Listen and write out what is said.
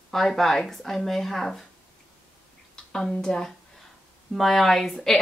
Eye bags I may have under my eyes. It